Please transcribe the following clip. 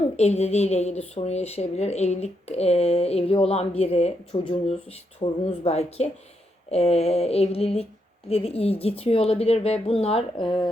Evliliğiyle ilgili sorun yaşayabilir. Evli olan biri, çocuğunuz, işte torununuz belki evlilikleri iyi gitmiyor olabilir ve bunlar.